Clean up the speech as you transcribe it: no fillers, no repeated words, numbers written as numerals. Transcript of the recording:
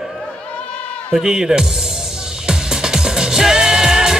Тоді їдемо.